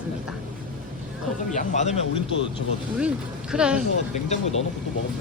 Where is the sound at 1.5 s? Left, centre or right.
Left.